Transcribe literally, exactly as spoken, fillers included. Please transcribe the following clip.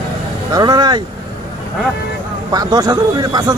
ধারণা নাই। হ্যাঁ, দশ হাজার পাঁচ হাজার।